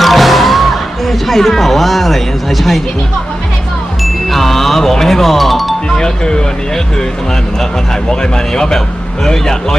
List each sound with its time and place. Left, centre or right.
0.0 s music: centre
4.0 s music: centre
6.0 s speech: left
8.2 s speech: left